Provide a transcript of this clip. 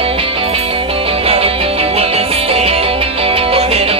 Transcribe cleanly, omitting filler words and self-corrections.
I don't think you understand. Oh, that I'm